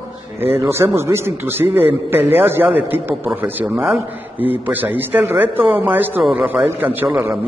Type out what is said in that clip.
Los hemos visto inclusive en peleas ya de tipo profesional y pues ahí está el reto, maestro Rafael Canchola Ramírez.